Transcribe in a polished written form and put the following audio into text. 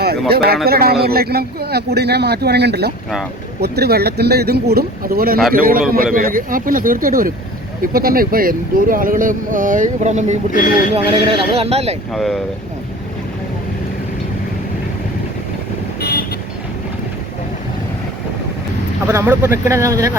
ഇത് മൊത്തമാണ് ഡാമുകളിലേക്ക് കൂടി ഇങ്ങനെ മാറ്റുവാണെങ്കിൽ ഉണ്ടല്ലോ, ഒത്തിരി വെള്ളത്തിന്റെ ഇതും കൂടും. അതുപോലെ തന്നെ ചെടികളൊക്കെ കറണ്ട് കൂടുതൽ പോലെ മാറ്റുവാണെങ്കിൽ പിന്നെ തീർച്ചയായിട്ടും വരും. ഇപ്പൊ തന്നെ ഇപ്പൊ എന്തോരം ആളുകൾ ഇവിടെ വന്ന് മീൻ പിടിച്ചോണ്ട് പോകുന്നു. അങ്ങനെ ഇങ്ങനെ നമ്മൾ കണ്ടല്ലേ. അതെ അതെ. അപ്പൊ നമ്മളിപ്പോ നിൽക്കണ.